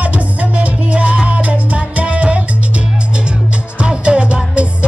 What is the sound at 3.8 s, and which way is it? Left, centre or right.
Music, right.